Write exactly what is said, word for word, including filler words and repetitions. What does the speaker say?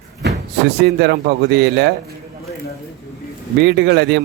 சுசீந்திரம் பகுதியில் வீடுகள் அதிகமாக.